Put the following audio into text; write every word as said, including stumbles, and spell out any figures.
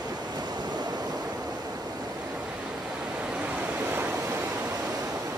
(no speech)